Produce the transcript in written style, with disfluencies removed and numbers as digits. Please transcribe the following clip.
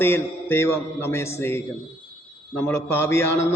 ദൈവം നമ്മെ സ്നേഹിക്കുന്നു. നമ്മൾ പാപിയാണെന്നും.